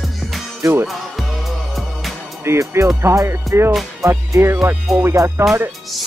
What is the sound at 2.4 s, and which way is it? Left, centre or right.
Speech, right.